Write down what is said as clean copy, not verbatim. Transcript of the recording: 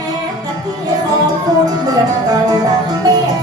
ตะกี้ขอบคุณเหมือนเก่า แม่